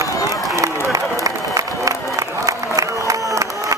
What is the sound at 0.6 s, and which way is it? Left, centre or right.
Run, right.